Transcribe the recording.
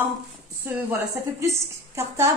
Voilà, ça fait plus cartable.